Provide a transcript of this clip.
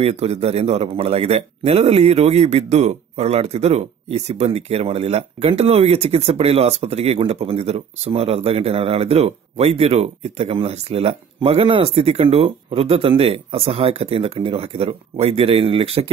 ತೋರಿದ್ದಾರೆ ಎಂದು ಆರೋಪ ಮಾಡಲಾಗಿದೆ. ನೆಲದಲ್ಲಿ ರೋಗಿ ಬಿದ್ದು ಹೊರಳಾಡುತ್ತಿದ್ದರೂ ಈ ಸಿಬ್ಬಂದಿ ಕೇರ್ ಮಾಡಲಿಲ್ಲ. ಗಂಟಲು ನೋವಿಗೆ ಚಿಕಿತ್ಸೆ ಪಡೆಯಲು ಆಸ್ಪತ್ರೆಗೆ ಗುಂಡಪ್ಪ ಬಂದಿದ್ದರು. ಸುಮಾರು ಅರ್ಧ ಗಂಟೆ ನರಳಾಡಿದರೂ ವೈದ್ಯರು ಇತ್ತ ಗಮನ ಹರಿಸಲಿಲ್ಲ. ಮಗನ ಸ್ಥಿತಿ ಕಂಡು ವೃದ್ಧ ತಂದೆ ಅಸಹಾಯಕತೆಯಿಂದ ಕಣ್ಣೀರು ಹಾಕಿದರು. ವೈದ್ಯರ ನಿರ್ಲಕ್ಷ್ಯಕ್ಕೆ.